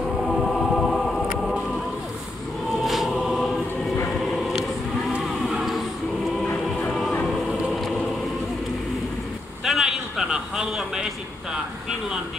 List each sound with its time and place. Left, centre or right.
0.3 s music: centre
2.8 s a sound: centre
5.2 s choir: centre
6.4 s music: left
6.9 s music: centre
9.7 s a sound: centre